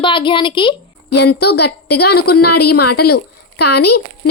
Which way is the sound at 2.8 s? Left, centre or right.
Left.